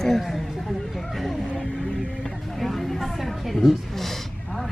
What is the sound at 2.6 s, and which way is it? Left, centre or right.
Vehicle, centre.